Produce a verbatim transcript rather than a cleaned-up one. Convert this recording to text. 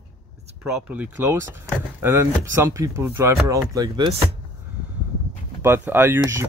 It's properly closed. And then some people drive around like this, but I usually